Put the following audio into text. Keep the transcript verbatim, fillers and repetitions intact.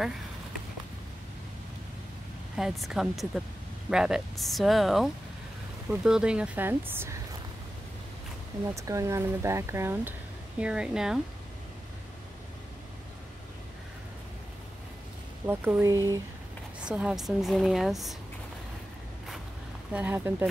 Heads come to the rabbit. So we're building a fence, and that's going on in the background here right now. Luckily, still have some zinnias that haven't been